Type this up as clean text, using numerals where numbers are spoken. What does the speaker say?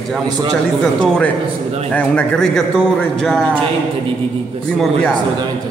Già un socializzatore, un aggregatore già di gente, di persone, primordiale. Assolutamente.